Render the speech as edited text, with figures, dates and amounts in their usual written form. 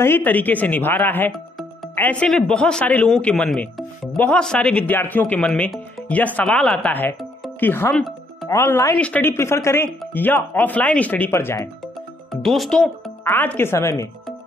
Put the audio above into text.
सही तरीके से निभा रहा है। ऐसे में बहुत सारे लोगों के मन में, बहुत सारे विद्यार्थियों के मन में यह सवाल आता है कि हम online study prefer करें या ऑफलाइन स्टडी पर जाएं। दोस्तों, आज के समय में